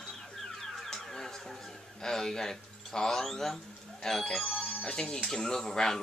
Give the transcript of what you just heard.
Oh, you gotta call them? Oh, okay. I was thinking you can move around.